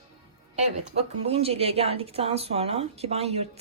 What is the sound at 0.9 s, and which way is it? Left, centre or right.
A woman's voice, centre.